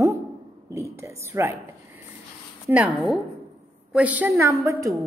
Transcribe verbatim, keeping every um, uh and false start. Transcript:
Liters, right. Now, question number two.